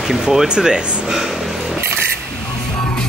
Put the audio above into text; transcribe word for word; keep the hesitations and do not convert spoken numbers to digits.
Looking forward to this.